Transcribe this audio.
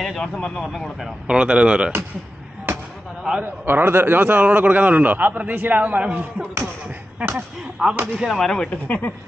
Johnson പറഞ്ഞു ഒരെണ്ണം കൂടെ തരാം. ഒരെണ്ണം തരുന്നവരെ ഒരാൾ ജോൺസൺ ഒരെണ്ണം കൊടുക്കാന്നുണ്ടോ? ആ പ്രതീക്ഷയിലാണ് മരം, ആ പ്രതീക്ഷയിലാണ് മരം വെട്ടുന്നത്.